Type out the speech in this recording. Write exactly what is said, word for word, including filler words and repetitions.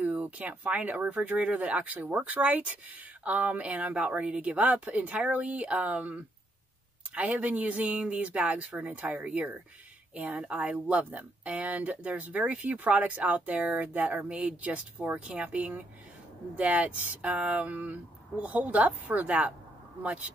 Who can't find a refrigerator that actually works right, um, and I'm about ready to give up entirely. Um, I have been using these bags for an entire year, and I love them. And there's very few products out there that are made just for camping that um, will hold up for that much.